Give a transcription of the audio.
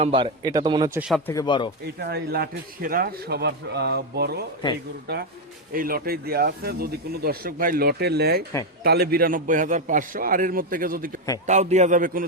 Number, এটা তো মনে হচ্ছে সব থেকে বড়। এটা এই লাটের সেরা, সবার বড়। এই গরুটা এই লটেই দেওয়া আছে। যদি কোনো দর্শক ভাই লটে নেয় তাহলে 92,500, আর এর মধ্যে থেকে যদি তাও দেওয়া যাবে, কোনো।